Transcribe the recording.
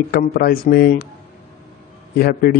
कम price में यह पीढ़ी।